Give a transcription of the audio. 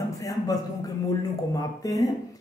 से हम वस्तुओं के मूल्यों को मापते हैं।